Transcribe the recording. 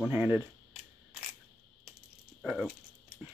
One-handed. Uh-oh.